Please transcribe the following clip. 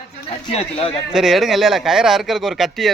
சரி எடுங்க. இல்லை இல்லை, கயிறு அறுக்கிறதுக்கு ஒரு கத்தி.